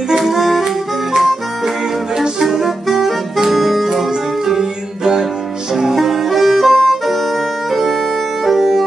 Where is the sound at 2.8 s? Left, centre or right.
Centre; by 5.3 s right.